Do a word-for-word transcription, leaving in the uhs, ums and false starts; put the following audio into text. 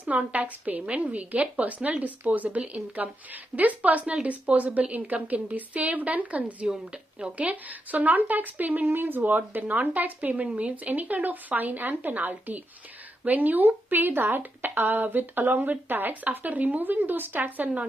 Non-tax payment, we get personal disposable income. This personal disposable income can be saved and consumed. Okay, so non-tax payment means what? The non-tax payment means any kind of fine and penalty. When you pay that uh, with along with tax, after removing those tax and non